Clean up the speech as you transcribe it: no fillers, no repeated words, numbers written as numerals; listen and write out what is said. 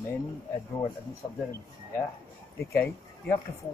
من الدول المصدرة للسياح لكي يقفوا.